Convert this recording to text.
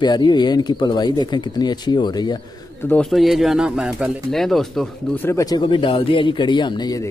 प्यारी हुई है, इनकी पलवाई देखें कितनी अच्छी हो रही है। तो दोस्तों ये जो है ना मैं पहले लें दोस्तों दूसरे बच्चे को भी डाल दिया जी कड़ी हमने, ये।